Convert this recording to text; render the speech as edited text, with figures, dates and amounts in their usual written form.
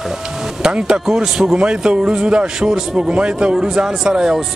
کړم. ټنګ ټکور سپوږمۍ ته وړو ځو، دا شور سپوږمۍ ته وړو، ځان سره یو.